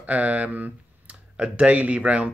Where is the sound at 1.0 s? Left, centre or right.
Right.